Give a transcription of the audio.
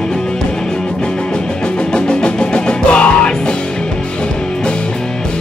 Boys!